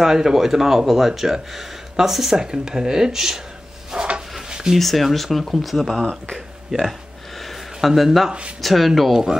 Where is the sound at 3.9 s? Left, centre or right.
Right.